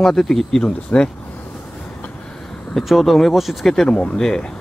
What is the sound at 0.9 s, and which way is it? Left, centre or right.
Speech, left.